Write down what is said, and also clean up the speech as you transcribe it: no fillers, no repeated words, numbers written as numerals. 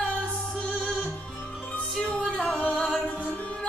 Se o olhar de